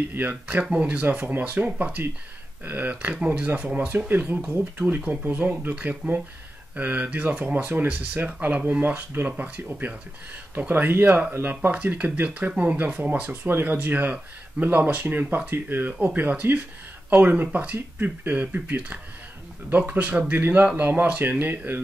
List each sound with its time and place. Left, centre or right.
0.1 s speech: right
4.4 s speech: centre
13.3 s speech: right